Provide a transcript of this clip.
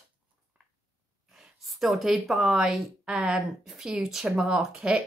study by Future Market.